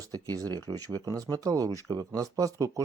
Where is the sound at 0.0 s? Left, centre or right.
Right.